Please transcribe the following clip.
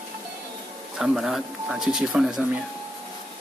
咱们把机器放在上面。